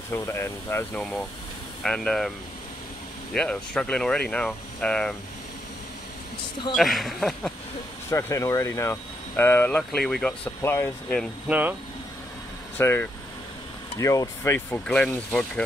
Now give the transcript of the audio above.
Till the end, as normal. And yeah, I'm struggling already now. Stop. Struggling already now. Luckily we got supplies in now. So the old faithful Glen's vodka.